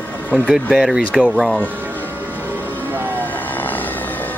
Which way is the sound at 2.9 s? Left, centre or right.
Right.